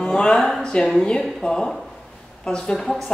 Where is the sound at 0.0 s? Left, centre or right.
Centre.